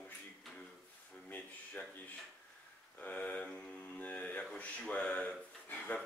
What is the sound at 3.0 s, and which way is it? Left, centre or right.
Speech, left.